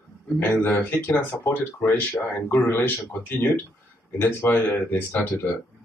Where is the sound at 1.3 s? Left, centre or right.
Left.